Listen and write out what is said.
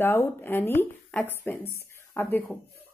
Without any expense. अब देखो।